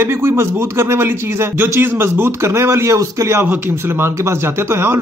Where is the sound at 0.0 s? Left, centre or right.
Right.